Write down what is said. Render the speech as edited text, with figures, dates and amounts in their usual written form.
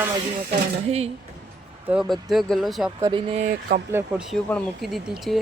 હજુ મુકાયો નહીં. તો બધો ગલ્લો સાફ કરીને કમ્પ્લેટ ખુરશીઓ પણ મૂકી દીધી છે.